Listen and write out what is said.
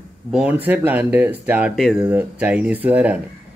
Bonsai plant start ചെയ്തത് ചൈനീസുകാരാണ്.